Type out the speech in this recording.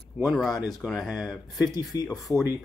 One rod is going to have 50 feet of 40